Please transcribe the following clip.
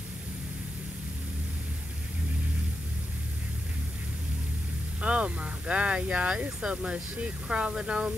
Oh my God, y'all. It's so much shit crawling on